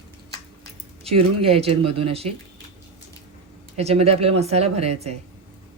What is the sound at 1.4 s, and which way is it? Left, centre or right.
Speech, centre.